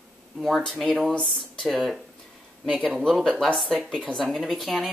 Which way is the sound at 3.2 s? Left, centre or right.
Centre.